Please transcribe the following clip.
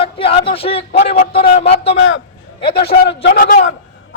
একটি আদর্শিক পরিবর্তনের মাধ্যমে এদেশের জনগণ।